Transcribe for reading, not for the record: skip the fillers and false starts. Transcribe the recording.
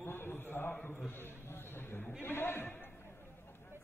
D'autres stars comme Shinji Kagawa. Et même.